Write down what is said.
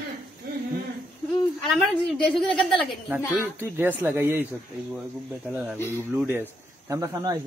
আর আমার ড্রেস গুলো কেমন লাগে? না, তুই ড্রেস লাগাইয়া আইছত, এগু বেতালা লাগবে, এগু ব্লু ড্রেস। আমরা খানো আইছি।